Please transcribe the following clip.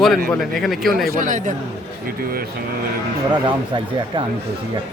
বলেন বলেন, এখানে কেউ নেই, বলেন। ইউটিউবের সঙ্গে। ওরা দাম চাইছে একটা, আমি কইছি একটা।